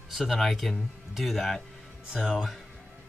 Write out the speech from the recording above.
So then I can do that. So.